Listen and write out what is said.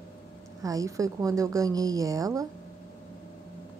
Aí foi quando eu ganhei ela.